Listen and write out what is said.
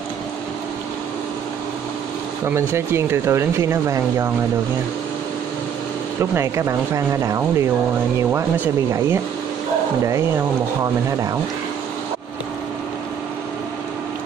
Rồi mình sẽ chiên từ từ đến khi nó vàng giòn là được nha. Lúc này các bạn khoan hãy đảo đều nhiều quá nó sẽ bị gãy á. Mình để một hồi mình hãy đảo.